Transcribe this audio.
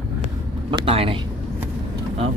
Bác tài này. Đó.